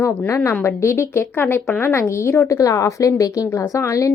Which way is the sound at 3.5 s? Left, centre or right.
Left.